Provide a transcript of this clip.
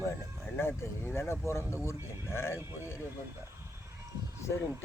நம்ம என்ன தானே போகிறோம் இந்த ஊருக்கு, என்ன இது போய் ஏறிய போகிறா சரின்ட்டு.